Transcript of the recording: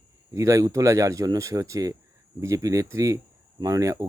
হৃদয় উতলা যার জন্য, সে হচ্ছে বিজেপি নেত্রী মাননীয়।